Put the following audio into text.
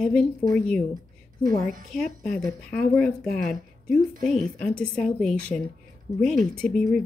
Heaven for you, who are kept by the power of God through faith unto salvation, ready to be revealed.